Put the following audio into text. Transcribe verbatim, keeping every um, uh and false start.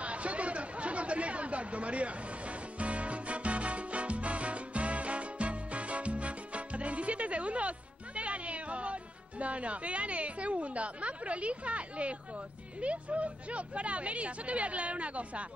Yo, corta, yo cortaría el contacto, María. A treinta y siete segundos, te gané, amor. No, no. Te gané. Segunda, más prolija, lejos. Lejos, yo... Pará, Mary, yo te voy a aclarar una cosa.